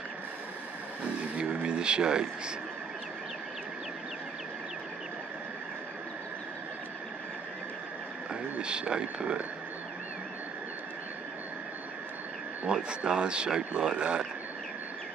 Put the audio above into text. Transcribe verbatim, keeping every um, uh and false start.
It's giving me the shakes. Look at the shape of it. What star's shaped like that?